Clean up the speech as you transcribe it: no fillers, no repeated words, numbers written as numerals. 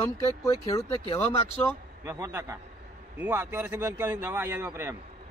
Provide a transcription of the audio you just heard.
તમે કંઈક કોઈ ખેડૂતને કહેવા માંગશો? મેં 100% હું આવતી વર્ષે બેન કહું દવા અહીંયા વાપરે એમ.